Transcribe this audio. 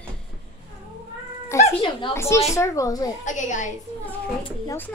I see circles. Wait. Okay, guys. That's crazy. No, it's not.